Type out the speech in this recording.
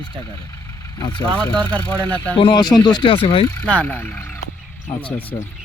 টাকা করে। তো আমার আচ্ছা আচ্ছা। দরকার পড়ে না তা। কোনো অসন্তুষ্টি আছে ভাই? না না না না। আচ্ছা আচ্ছা।